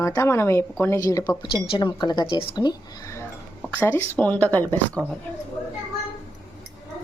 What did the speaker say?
తర్వాత మనం వేపుకునే జీడిపప్పు చిన్న చిన్న ముక్కలుగా చేసుకుని ఒకసారి స్పూన్తో కలిపేసుకోవాలి.